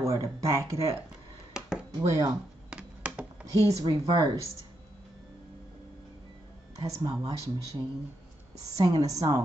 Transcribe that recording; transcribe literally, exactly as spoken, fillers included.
To back it up. Well, he's reversed. That's my washing machine singing a song.